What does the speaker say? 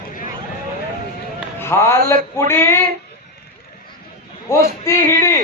ಹಾಲ ಕುಡಿ, ಕುಸ್ತಿ ಹಿಡಿ.